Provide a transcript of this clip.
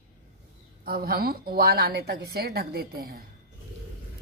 अब हम उबाल आने तक इसे ढक देते हैं।